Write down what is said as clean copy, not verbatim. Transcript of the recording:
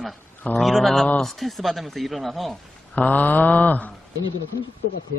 아. 일어나려면 스트레스 받으면서 일어나서. 아. 얘네들은 30도가 돼야.